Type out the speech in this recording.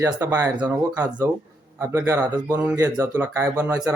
जास्त बाहेरचा नको खात जाऊ, आपल्या घरातच बनवून घेत जा. तुला काय बनवायचं.